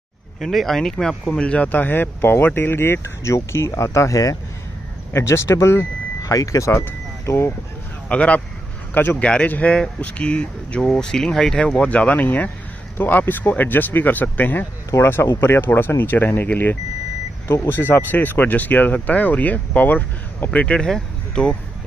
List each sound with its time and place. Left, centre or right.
0.4 s speech: centre
1.7 s speech: left
5.1 s speech: left
6.3 s speech: left
7.2 s speech: left
8.1 s speech: left
8.9 s speech: left
9.2 s speech: centre
11.8 s speech: left
20.6 s speech: centre